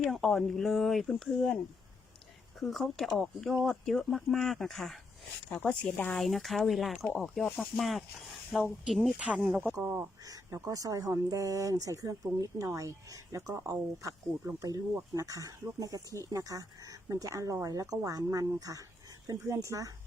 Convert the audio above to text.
ยังอ่อนอยู่เลยเพื่อนๆ คือเขาจะออกยอดเยอะมากๆอะค่ะแต่ก็เสียดายนะคะ เวลาเขาออกยอดมากๆ เรากินไม่ทันเราก็ซอยหอมแดงใส่เครื่องปรุงนิดหน่อย แล้วก็เอาผักกูดลงไปลวกนะคะ ลวกในกะทินะคะ มันจะอร่อยแล้วก็หวานมันค่ะ เพื่อนๆที่